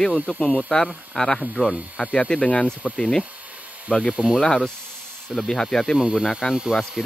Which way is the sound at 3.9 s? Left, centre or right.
Centre.